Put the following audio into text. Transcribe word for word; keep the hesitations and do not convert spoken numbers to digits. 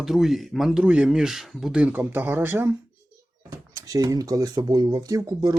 Мандрує, мандрує між будинком та гаражем. Ще й інколи з собою в автівку беру.